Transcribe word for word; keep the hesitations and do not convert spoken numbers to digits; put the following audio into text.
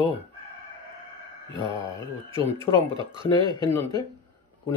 야, 이거 좀 초란보다 크네 했는데.